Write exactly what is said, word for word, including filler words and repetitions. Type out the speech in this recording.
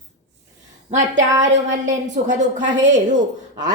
മറ്റാരുമല്ലൻ സുഖദുഃഖഹേതു.